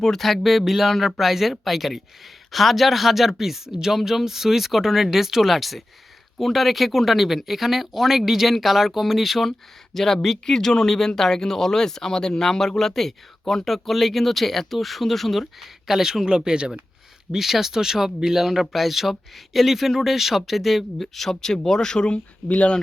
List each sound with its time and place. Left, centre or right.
0.0 s speech: centre
15.9 s speech: centre; by 22.7 s left